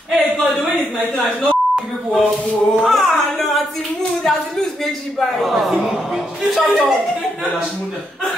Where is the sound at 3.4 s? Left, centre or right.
Centre.